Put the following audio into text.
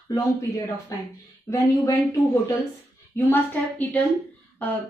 Long period of time. When you went to hotels, you must have eaten.